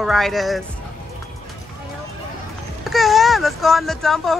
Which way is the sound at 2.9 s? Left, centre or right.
Centre.